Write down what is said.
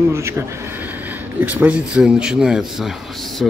Немножечко. Экспозиция начинается с